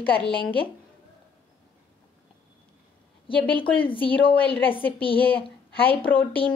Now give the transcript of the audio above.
कर लेंगे। ये बिल्कुल zero oil recipe है, हाई प्रोटीन।